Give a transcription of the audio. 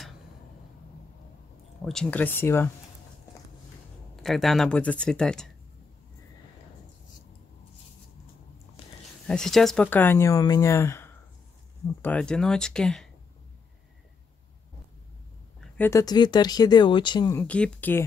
Очень красиво, когда она будет зацветать. А сейчас пока они у меня поодиночке. Этот вид орхидеи очень гибкий.